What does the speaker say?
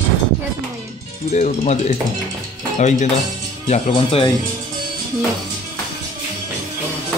Ya está muy bien. Tu dedo, tomate esto. A ver, intenta. Ya, pero cuando estoy ahí. Ya.